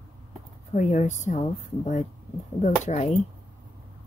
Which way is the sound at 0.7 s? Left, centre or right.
Left.